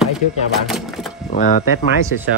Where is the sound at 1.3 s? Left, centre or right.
Left.